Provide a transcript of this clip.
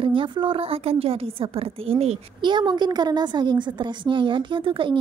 Akhirnya Flora akan jadi seperti ini. Ya mungkin karena saking stresnya ya, dia tuh keinginan.